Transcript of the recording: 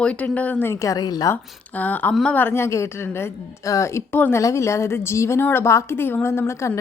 പോയിട്ടുണ്ടെന്ന് എനിക്കറിയില്ല. അമ്മ പറഞ്ഞ് ഞാൻ കേട്ടിട്ടുണ്ട്. ഇപ്പോൾ നിലവിൽ, അതായത് ജീവനോടെ ബാക്കി ദൈവങ്ങളെ നമ്മൾ.